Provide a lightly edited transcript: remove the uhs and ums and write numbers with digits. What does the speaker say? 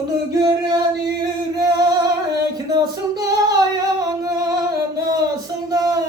Bunu gören yürek nasıl dayana, nasıl.